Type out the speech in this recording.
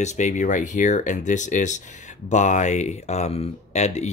This baby right here, and this is by Ed.